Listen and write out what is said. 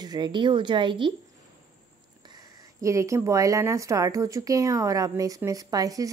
Ready हो जाएगी। ये देखें बॉयल आना स्टार्ट हो चुके हैं और अब मैं इसमें स्पाइसेस।